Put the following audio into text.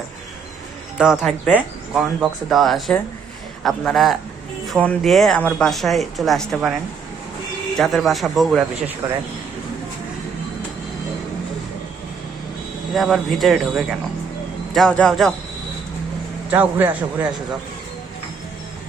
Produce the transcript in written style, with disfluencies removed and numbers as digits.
দেওয়া থাকবে, কমেন্ট বক্সে দেওয়া আছে। আপনারা ফোন দিয়ে আমার বাসায় চলে আসতে পারেন, যাদের বাসা বগুড়া বিশেষ করে। এটা আবার ভিতরে ঢোকে কেন? যাও যাও যাও যাও, ঘুরে আসো, ঘুরে আসো, যাও।